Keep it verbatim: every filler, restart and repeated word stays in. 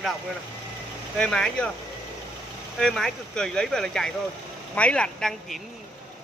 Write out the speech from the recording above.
Động đây nè. Êm ái chưa? Êm ái cực kỳ, lấy về là chạy thôi. Máy lạnh đăng kiểm.